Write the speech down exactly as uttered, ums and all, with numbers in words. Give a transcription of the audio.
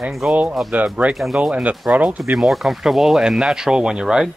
angle of the brake handle and the throttle to be more comfortable and natural when you ride.